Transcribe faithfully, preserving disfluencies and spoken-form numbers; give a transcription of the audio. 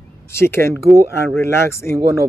She can go and relax in one of.